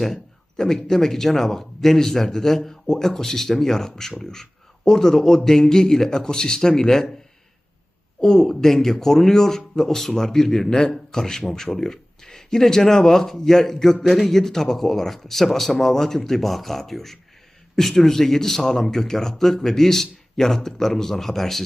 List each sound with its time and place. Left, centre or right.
0.5 s speech: centre
8.2 s speech: centre
10.7 s a man's voice: left